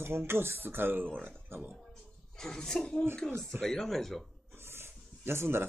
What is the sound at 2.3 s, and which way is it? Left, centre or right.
Speech, centre.